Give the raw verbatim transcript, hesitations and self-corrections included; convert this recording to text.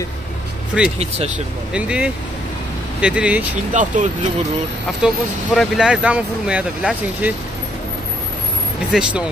Free. Heç şaşırma. İndi gedirik. İndi avtobus bizi vurur. Avtobus vura bilər, amma vurmaya da bilər, çünki bizə heç nə.